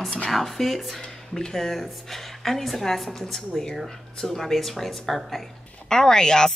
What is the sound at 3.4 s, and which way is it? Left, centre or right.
Speech, centre.